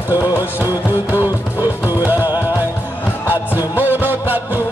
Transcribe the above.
তো শুধু দুঃখ কুড়ায়। আজ মনটা।